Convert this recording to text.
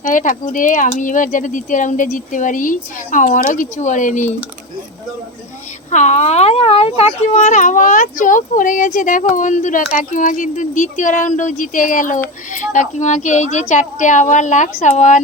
ঠাকুরে, আমি এবার যেন দ্বিতীয় রাউন্ডে জিততে পারি, আমারও কিছু করেনি। হায় হায়, কাকিমার আবার চোখ পড়ে গেছে। দেখো বন্ধুরা, কাকিমা কিন্তু দ্বিতীয় রাউন্ডেও জিতে গেল। কাকিমাকে এই যে চারটে আবার লাক্স সাবান।